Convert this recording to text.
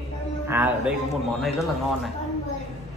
À, ở đây có một món này rất là ngon này.